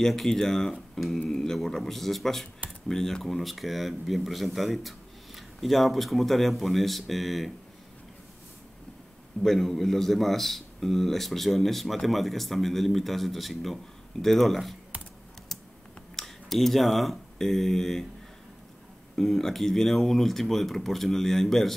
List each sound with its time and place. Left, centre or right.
0.0 s speech: centre
9.4 s speech: centre
16.2 s speech: centre
19.1 s speech: centre